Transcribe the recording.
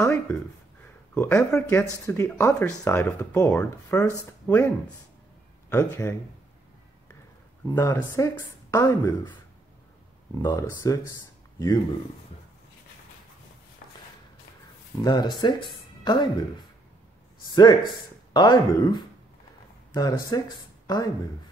I move. Whoever gets to the other side of the board first wins. Okay. Not a six, I move. Not a six, you move. Not a six, I move. Six, I move. Not a six, I move.